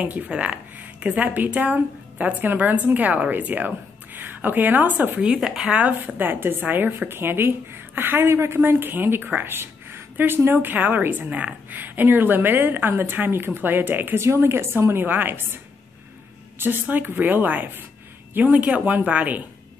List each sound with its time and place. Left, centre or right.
0.0 s a woman's voice: right
5.3 s speech: centre
5.7 s a woman's voice: right
11.2 s a woman's voice: right
14.2 s a woman's voice: right
15.0 s a woman's voice: right
16.5 s a woman's voice: right